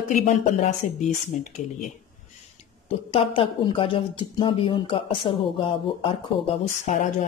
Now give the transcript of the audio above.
तकरीबन 15 से 20 मिनट के लिए। तो तब तक उनका जब जितना भी उनका असर होगा, वो अर्क होगा, वो सारा जो।